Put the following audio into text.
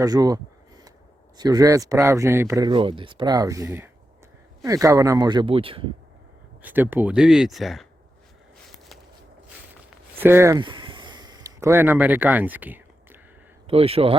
Кажу, сюжет справжньої природи, справжньої. Ну, яка вона може бути в степу? Дивіться. Це клен американський. Той, що